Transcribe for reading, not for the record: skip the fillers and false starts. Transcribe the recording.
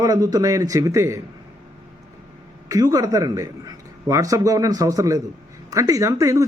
అందుతున్నాయని చెబితే queue కడతారండి. WhatsApp governance అవసరం లేదు. అంటే ఇదంతా ఎందుకు?